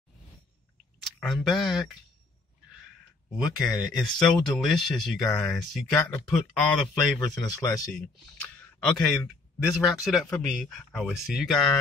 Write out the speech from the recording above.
I'm back. Look at it. It's so delicious, you guys. You got to put all the flavors in a slushie. Okay, this wraps it up for me. I will see you guys.